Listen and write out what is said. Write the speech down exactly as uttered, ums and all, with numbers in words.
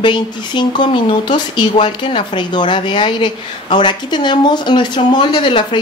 veinticinco minutos, igual que en la freidora de aire. Ahora aquí tenemos nuestro molde de la freidora.